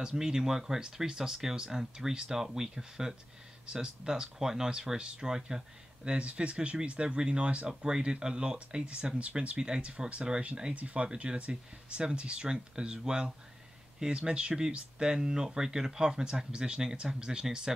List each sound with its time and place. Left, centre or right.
0.0 s speech: right
6.0 s speech: right
8.0 s speech: right
9.6 s speech: right
9.8 s speech: right
10.7 s speech: right